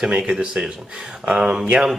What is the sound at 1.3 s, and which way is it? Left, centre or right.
Speech, centre.